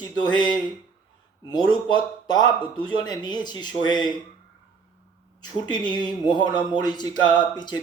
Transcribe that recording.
দোহে, মরুপথ তাপ দুজনে নিয়েছি সহে। ছুটিনি মোহন মরীচিকা পিছে।